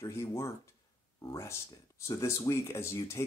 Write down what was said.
He worked, rested. So this week, as you take